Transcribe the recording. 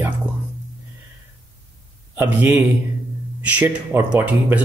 आपको। अब ये शिट और पॉटी वैसे।